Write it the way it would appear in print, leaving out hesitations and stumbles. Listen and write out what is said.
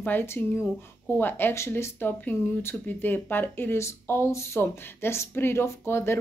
Inviting you who are actually stopping you to be there, but it is also the Spirit of God that